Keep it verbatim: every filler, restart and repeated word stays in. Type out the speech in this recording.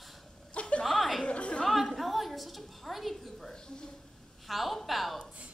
Fine. God, Ella, you're such a party pooper. How about